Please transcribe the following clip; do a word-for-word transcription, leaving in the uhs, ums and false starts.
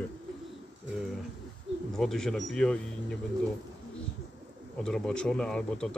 Wody się napiją i nie będą odrobaczone, albo to.